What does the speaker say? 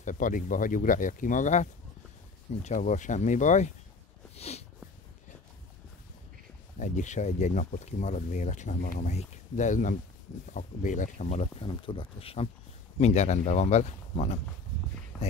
Padikba hagy ugrálja ki magát, nincs avval semmi baj. Egyik se egy-egy napot kimarad véletlen valamelyik. De ez nem véletlen maradt, hanem tudatosan. Minden rendben van vele, ma nem.